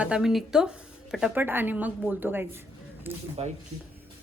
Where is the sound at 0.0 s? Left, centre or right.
Centre.